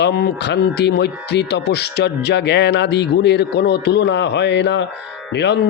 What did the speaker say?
ক্ষান্তি, মৈত্রী, তপশ্চর্যা, জ্ঞান আদি গুণের কোনো তুলনা হয় না।